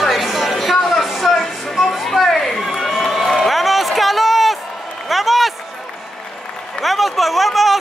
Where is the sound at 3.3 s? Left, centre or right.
Centre.